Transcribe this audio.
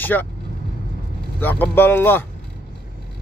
تقبل الله.